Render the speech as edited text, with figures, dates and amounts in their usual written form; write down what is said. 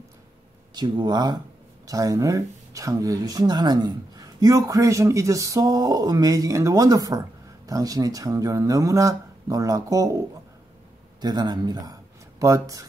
지구와 자연을 창조해 주신 하나님. Your creation is so amazing and wonderful. 당신의 창조는 너무나 놀랍고 대단합니다. But